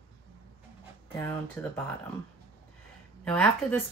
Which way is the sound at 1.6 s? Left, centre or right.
Centre.